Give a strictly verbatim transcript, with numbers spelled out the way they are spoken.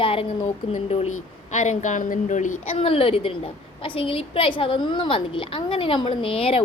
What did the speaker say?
ആരെങ്കിലും നോക്കുന്നുണ്ടോളി, ആരെങ്കിലും കാണുന്നുണ്ടോളി എന്നുള്ളൊരിതുണ്ടാവും. പക്ഷേങ്കിൽ ഇപ്രാവശ്യം അതൊന്നും വന്നിട്ടില്ല. അങ്ങനെ നമ്മൾ നേരെ.